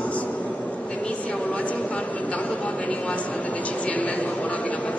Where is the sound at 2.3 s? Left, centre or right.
Left.